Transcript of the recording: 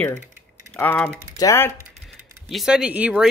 Here. Dad, you said you erased.